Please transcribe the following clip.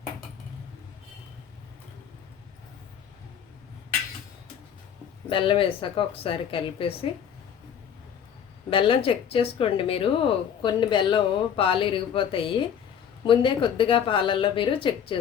బెల్లం వేసాక ఒకసారి కలిపేసి బెల్లం చెక్ చేసుకోండి మీరు. కొన్ని బెల్లం పాలు ఇరిగిపోతాయి, ముందే కొద్దిగా పాలల్లో మీరు చెక్ చేసుకోండి.